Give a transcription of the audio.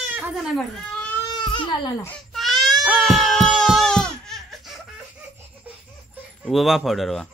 अच्छा नहीं बैठ जा। ला ला ला। वो बा पाउडरवा।